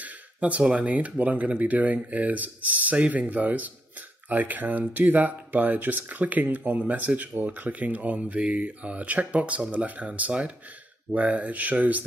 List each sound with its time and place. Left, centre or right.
0.0 s speech: right